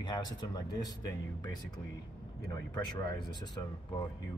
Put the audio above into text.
You have a system like this, then you basically, you pressurize the system. Well, you